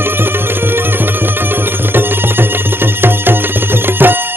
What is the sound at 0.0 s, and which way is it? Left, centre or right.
Music, right.